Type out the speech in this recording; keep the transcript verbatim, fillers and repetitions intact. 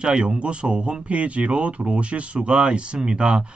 연구소 홈페이지로 들어오실 수가 있습니다.